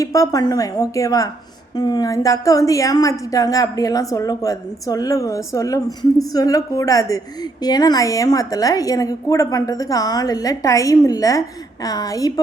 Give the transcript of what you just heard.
கண்டிப்பாக பண்ணுவேன், ஓகேவா? இந்த அக்கா வந்து ஏமாற்றிட்டாங்க அப்படியெல்லாம் சொல்லக்கூடாது, சொல்லக்கூடாது. ஏன்னா நான் ஏமாற்றலை, எனக்கு கூட பண்ணுறதுக்கு ஆள் இல்லை, டைம் இல்லை. இப்போ.